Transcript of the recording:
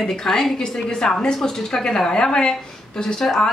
दिखाएं कि किस तरीके से आपने इसको स्टिच करके लगाया हुआ है। तो सिस्टर।